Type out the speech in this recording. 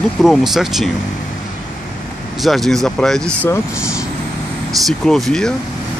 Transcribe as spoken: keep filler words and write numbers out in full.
No prumo, certinho. Jardins da Praia de Santos, ciclovia.